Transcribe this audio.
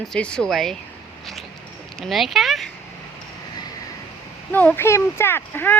สวยๆเห็นไหมคะ หนูพิมพ์จัดให้